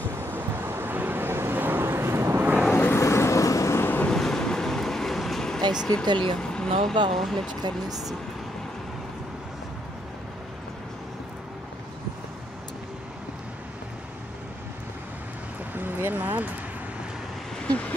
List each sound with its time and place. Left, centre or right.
0.2 s vehicle: right
2.7 s vehicle: left
3.0 s vehicle: left
3.7 s vehicle: left
4.1 s vehicle: centre
5.9 s speech: centre
15.7 s a sound: right
17.6 s vehicle: left